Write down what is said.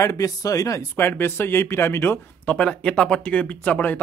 Base छ हैन, square base छ, यही पिरामिड हो। तपाईलाई यतापट्टिको यो बिचबाट।